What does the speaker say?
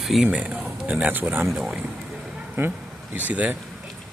Female, and that's what I'm doing. You see that?